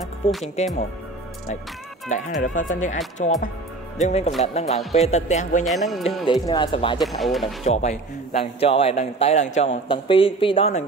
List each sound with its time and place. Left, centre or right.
0.0 s music: centre
2.0 s a man's voice: left
5.7 s speech: centre
6.0 s a man's voice: centre
7.0 s speech: centre
7.6 s a man's voice: left